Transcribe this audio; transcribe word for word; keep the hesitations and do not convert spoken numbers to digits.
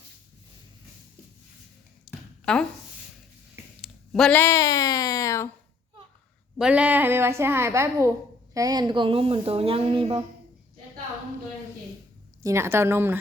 เอ้า เบิดแล้ว เบิดแล้วให้แม่ว่าใช้หายไปผู้ใช้อันกล่องนมมันโตยังมีบ่ นี่นะเต้านมนะ